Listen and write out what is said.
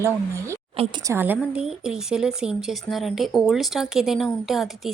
ఉన్నాయి. అయితే చాలామంది రీసేలర్స్ ఏం చేస్తున్నారంటే ఓల్డ్ స్టాక్ ఏదైనా ఉంటే అది.